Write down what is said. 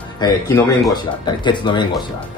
木の面格子があったり、鉄の面格子があった